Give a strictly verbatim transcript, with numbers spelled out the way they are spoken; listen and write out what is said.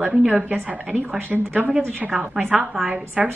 Let me know if you guys have any questions. Don't forget to check out my top five cybersecurity.